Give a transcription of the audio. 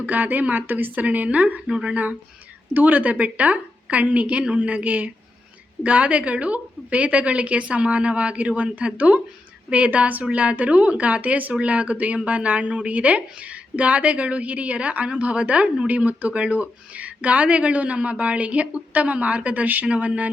ಗಾದೆ ಮಾತು ವಿಸ್ತರಣೆಯನ್ನು ನೋಡೋಣ. ದೂರದ ಬೆಟ್ಟ ಕಣ್ಣಿಗೆ ನುಣ್ಣಗೆ. ಗಾದೆಗಳು ವೇದಗಳಿಗೆ ಸಮಾನವಾಗಿರುವಂಥದ್ದು. ವೇದ ಸುಳ್ಳಾದರೂ ಗಾದೆ ಸುಳ್ಳಾಗದು ಎಂಬ ನಾಣ್ಣುಡಿ ಇದೆ. ಗಾದೆಗಳು ಹಿರಿಯರ ಅನುಭವದ ನುಡಿಮುತ್ತುಗಳು. ಗಾದೆಗಳು ನಮ್ಮ ಬಾಳಿಗೆ ಉತ್ತಮ ಮಾರ್ಗದರ್ಶನವನ್ನು.